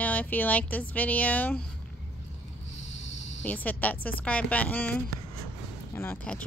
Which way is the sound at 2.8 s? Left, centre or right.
Left.